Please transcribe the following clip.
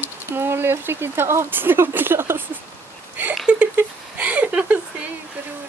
Molly, jag försöker ta av dina glas.